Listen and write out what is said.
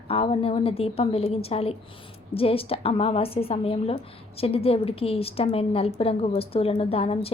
ఆవ నూనె దీపం వెలిగించాలి. జ్యేష్ఠ అమావాస్య సమయంలో శనిదేవుడికి ఇష్టమైన నలుపు రంగు వస్తువులను దానం.